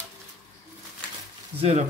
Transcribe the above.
Zero.